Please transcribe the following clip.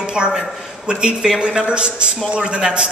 Apartment with 8 family members, smaller than that.